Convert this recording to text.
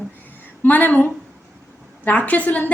మనము రాక్షసులందరినీ.